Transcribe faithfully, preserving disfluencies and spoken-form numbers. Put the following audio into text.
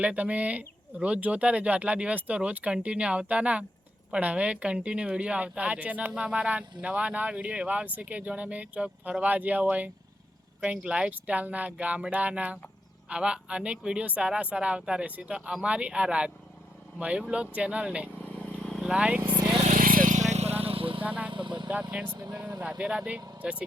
એટલે તમે રોજ જોતા રહેજો. આટલા દિવસ તો રોજ કન્ટિન્યુ આવતા ના, પણ હવે કન્ટિન્યુ વિડીયો આવતા. આ ચેનલમાં મારા નવા નવા વિડીયો એવા આવશે કે જોણે અમે ચોક ફરવા ગયા હોય, કંઈક લાઈફસ્ટાઈલના, ગામડાના, આવા અનેક વિડીયો સારા સારા આવતા રહેશે. તો અમારી આ રાત મયુર બ્લોગ ચેનલને લાઈક, શેર અને સબસ્ક્રાઈબ કરવાનું ભૂલતા ના. તો બધા ફ્રેન્ડ્સ મિત્રોને રાધે રાધે, જય શ્રી.